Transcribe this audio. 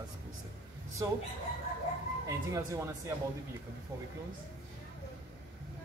Posted. So, anything else you want to say about the vehicle before we close?